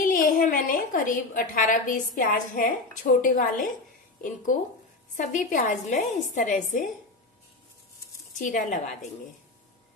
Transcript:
लिए हैं मैंने करीब 18-20 प्याज हैं छोटे वाले। इनको सभी प्याज में इस तरह से चीरा लगा देंगे।